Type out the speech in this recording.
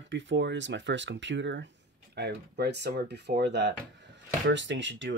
Before, this is my first computer. I read somewhere before that first thing you should do